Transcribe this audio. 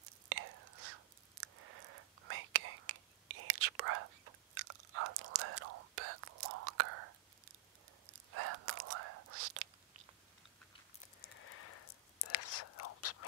Is making each breath a little bit longer than the last. This helps me.